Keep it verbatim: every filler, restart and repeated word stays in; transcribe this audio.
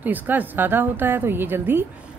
तो इसका ज़्यादा होता है, तो ये जल्दी।